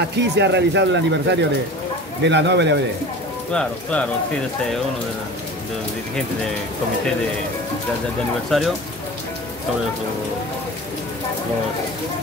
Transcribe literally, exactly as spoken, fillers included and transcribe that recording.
Aquí se ha realizado el aniversario de, de la nueva L B D. Claro, claro, sí, este, uno de los, de los dirigentes del comité de, de, de aniversario sobre su, los